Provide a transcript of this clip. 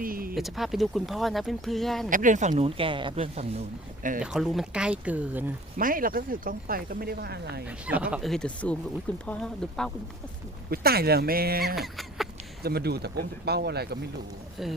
เดี๋ยวจะพาไปดูคุณพ่อนะเพื่อน แอปเดินฝั่งนู้นแกแอปเดินฝั่งนู้นเออ ๆเดี๋ยวเขารู้มันใกล้เกิน ไม่เราก็ถือกล้องไปก็ไม่ได้ว่าอะไรเราก็ เออเดี๋ยวซูมอุ้ยคุณพ่อดูเป้าคุณพ่อสิ อุ๊ยตายแล้วแม่ จะมาดูแต่ป้เป้าอะไรก็ไม่รู้ เออ